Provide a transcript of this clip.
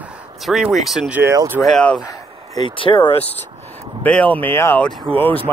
3 weeks in jail to have a terrorist bail me out who owes my